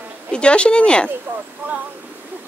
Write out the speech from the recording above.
Идешь или нет?